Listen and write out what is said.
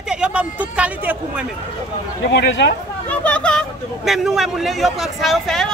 Yo ban m tout kalite kou mwen menm. Yo pran deja? Yo poko. Menm nou wè moun yo pran sa yo fè yo.